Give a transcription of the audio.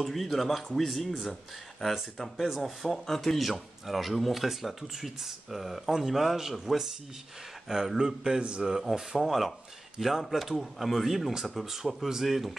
Produit de la marque Withings, c'est un pèse-enfant intelligent. Alors je vais vous montrer cela tout de suite en image. Voici le pèse-enfant. Alors il a un plateau amovible, donc ça peut soit peser, donc